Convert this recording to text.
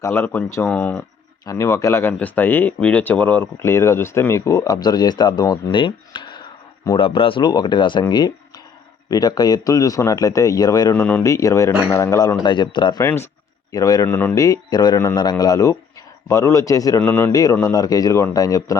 Colour కొంచెం అన్నీ ఒకేలా కనిపిస్తాయి. వీడియో చివరి వరకు క్లియర్గా చూస్తే మీకు అబ్జర్వ్ చేస్తే అర్థమవుతుంది. 3 అబ్రాసులు, 1 రసంగి. వీటి యొక్క ఎత్తులు చూసుకున్నట్లయితే 22 నుండి 22.5 అంగళాలు ఉంటాయి చెప్తున్నారు ఫ్రెండ్స్. 22 నుండి 22.5 అంగళాలు. బరువులు వచ్చేసి 2 నుండి 2.5 కేజీలుగా ఉంటాయని చెప్తున్నారు.